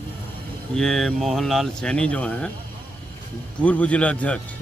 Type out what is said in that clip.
ये मोहनलाल सैनी जो हैं पूर्व जिला अध्यक्ष।